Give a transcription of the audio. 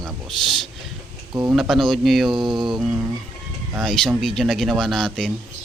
Boss. Kung napanood nyo yung isang video na ginawa natin.